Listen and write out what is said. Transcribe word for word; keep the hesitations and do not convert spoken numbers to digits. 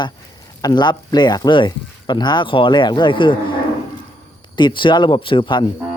อันรับแรกเลย ปัญหาข้อแรกเลยคือ ติดเชื้อระบบสืบพันธุ์